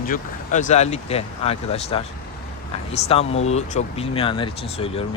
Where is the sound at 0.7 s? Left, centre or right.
Centre.